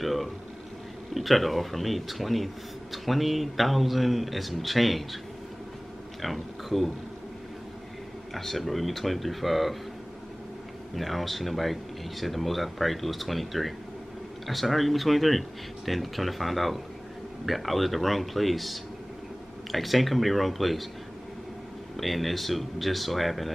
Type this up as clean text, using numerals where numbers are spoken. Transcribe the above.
Yo, he tried to offer me 20,000 and some change. I'm cool. I said, bro, give me 23.5. Now I don't see nobody. He said the most I could probably do is 23. I said, all right, give me 23. Then come to find out that I was at the wrong place. Like, same company, wrong place. And it just so happened.